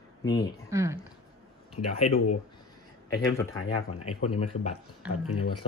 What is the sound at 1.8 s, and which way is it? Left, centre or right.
Speech, left.